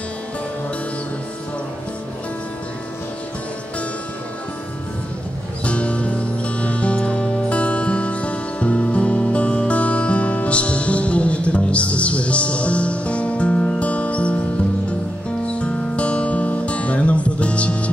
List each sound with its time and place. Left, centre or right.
5.6 s music: left
15.4 s music: left